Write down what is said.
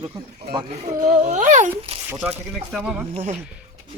Dokun. Bak. Fotoğraf çekilmek istemem ama.